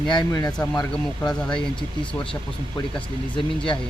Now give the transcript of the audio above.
न्याय मिळण्याचा मार्ग मोकळा झाला. यांची 30 वर्षापासून पडीक असलेली जमीन जी आहे.